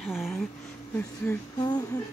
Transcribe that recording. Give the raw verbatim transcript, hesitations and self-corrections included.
Have